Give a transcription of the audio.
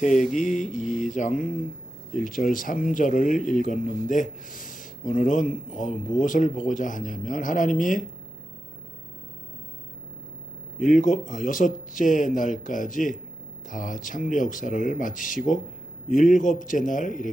창세기 2장 1절 3절을 읽었는데 오늘은 무엇을 보고자 하냐면 하나님이 여섯째 날까지 다 창조 역사를 마치시고 일곱째 날.